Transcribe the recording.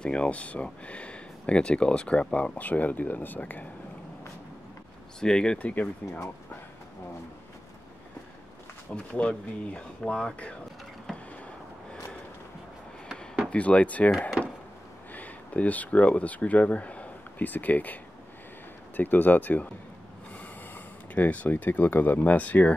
Anything else, so I gotta take all this crap out. I'll show you how to do that in a sec. So yeah, you gotta take everything out. Unplug the lock. These lights here, they just screw out with a screwdriver. Piece of cake. Take those out too. Okay, so you take a look at the mess here.